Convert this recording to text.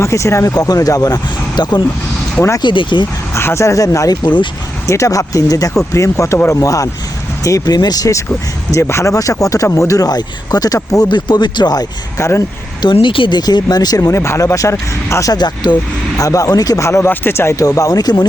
তোমাকে ছেড়ে আমি কখনো যাব না। তখন ওনাকে দেখে হাজার হাজার নারী পুরুষ এটা ভাবতেন যে দেখো প্রেম কত বড় মহান, এই প্রেমের শেষ যে ভালোবাসা কতটা মধুর হয়, কতটা পবিত্র হয়। কারণ তন্নিকে দেখে মানুষের মনে ভালোবাসার আশা জাগতো, বা অনেকে ভালোবাসতে চাইতো, বা অনেকে মনে।